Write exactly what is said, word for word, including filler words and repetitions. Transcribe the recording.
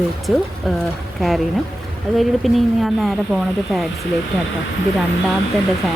വെച്ചു കയറീന്. അത് കഴിഞ്ഞിട്ട് പിന്നെ ഞാൻ നേരെ പോണത് ഫാൻസിലേക്കാണ് കേട്ടോ. ഇത് രണ്ടാമത്തെ എന്റെ.